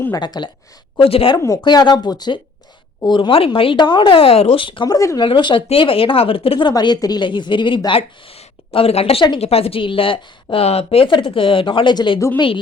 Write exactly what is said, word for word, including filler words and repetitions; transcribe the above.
நடக்கலை. கொஞ்ச நேரம் மொக்கையாக தான் போச்சு. ஒரு மாதிரி மைல்டான ரோஸ்ட். கமருதீன் நல்ல ரோஸ்ட், அது தேவை. ஏன்னா அவர் திருந்துற மாதிரியே தெரியல. Is very very bad. அவருக்கு அண்டர்ஸ்டாண்டிங் கெப்பாசிட்டி இல்லை, பேசுகிறதுக்கு நாலேஜ் இல்லை, எதுவுமே இல்லை.